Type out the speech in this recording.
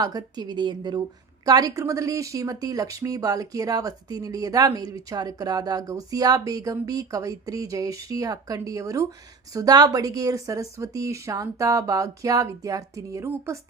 ಅಗತ್ಯವಿದೆ ಎಂದರು. ಕಾರ್ಯಕ್ರಮದಲ್ಲಿ ಶ್ರೀಮತಿ ಲಕ್ಷ್ಮೀ ಬಾಲಕಿಯರ ವಸತಿ ನಿಲಯದ ಮೇಲ್ವಿಚಾರಕರಾದ ಗೌಸಿಯಾ ಬೇಗಂಬಿ, ಕವಯಿತ್ರಿ ಜಯಶ್ರೀ ಹಕ್ಕಂಡಿಯವರು, ಸುಧಾ ಬಡಿಗೇರ್, ಸರಸ್ವತಿ, ಶಾಂತಾ, ಭಾಗ್ಯ ವಿದ್ಯಾರ್ಥಿನಿಯರು ಉಪಸ್ಥಿತರಿದ್ದರು.